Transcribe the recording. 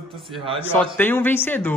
Só tem um vencedor.